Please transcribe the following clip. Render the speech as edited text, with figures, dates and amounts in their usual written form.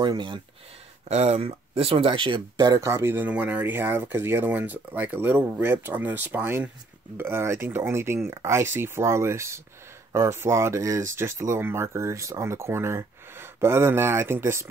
Toyman. This one's actually a better copy than the one I already have because the other one's like a little ripped on the spine. I think the only thing I see flawless or flawed is just the little markers on the corner. But other than that, I think this